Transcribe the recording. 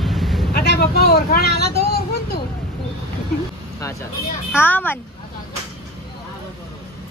આ તારા પપ્પા ઓળખાણ આલા તો ઓળખું ને તું. હા, ચાલ. હા મન.